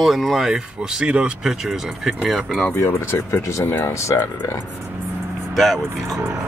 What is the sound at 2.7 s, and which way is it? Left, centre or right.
Speech, left.